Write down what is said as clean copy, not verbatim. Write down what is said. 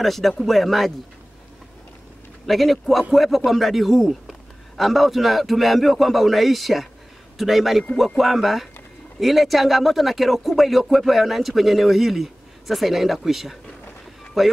Na shida kubwa ya maji, lakini kwa kuwepo kwa mradi huu ambao tumeambiwa kwamba unaisha, tuna imani kubwa kwamba ile changamoto na kero kubwa iliyokuwepo ya wananchi kwenye eneo hili sasa inaenda kuisha. Kwa hiyo.